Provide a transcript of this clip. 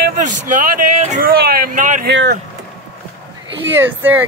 Name is not Andrew. I am not here. He is there.